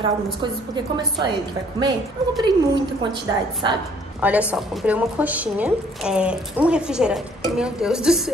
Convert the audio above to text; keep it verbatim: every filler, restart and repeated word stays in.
Algumas coisas, porque como é só ele que vai comer, eu não comprei muita quantidade, sabe? Olha só, comprei uma coxinha, é, um refrigerante. Meu Deus do céu.